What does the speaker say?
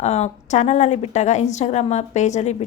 ಚಾನಲಲ್ಲಿ ಬಿಟ್ಟಾಗ, ಇನ್ಸ್ಟಾಗ್ರಾಮ್ ಪೇಜಲ್ಲಿ.